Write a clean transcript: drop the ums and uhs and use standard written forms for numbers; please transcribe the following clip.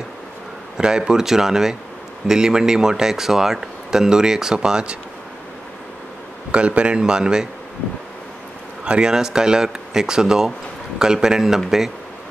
रायपुर 94, दिल्ली मंडी मोटा 108, तंदूरी 105, कल parent 92, Haryana skylark 102, कल पेरेंट 90।